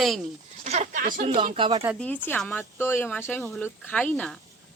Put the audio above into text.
দেয়নি, একটু লঙ্কা বাটা দিয়েছি। আমার তো এ মাসে আমি হলুদ খাই না।